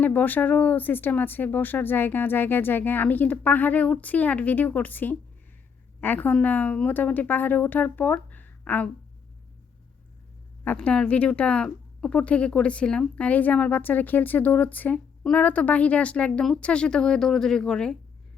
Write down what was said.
বসারও system আছে, বসার জায়গা জায়গায় জায়গায়। আমি কিন্তু পাহাড়ে উঠছি আর ভিডিও করছি। এখন মোটামুটি পাহাড়ে ওঠার পর আপনার ভিডিওটা উপর থেকে করেছিলাম। আর এই যে আমার বাচ্চারা খেলছে, দৌড়চ্ছে, ওনারা তো বাহিরে আসলে একদম উচ্ছ্বাসিত হয়ে দৌড়োদৌড়ি করে।